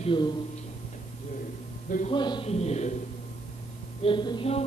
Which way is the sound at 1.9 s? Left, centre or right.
Left.